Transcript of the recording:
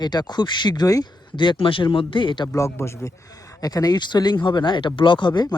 এটা খুব শীঘ্রই 2-1 মাসের মধ্যেই এটা ব্লক বসবে। এখানে ইট সোলিং হবে না, এটা ব্লক হবে।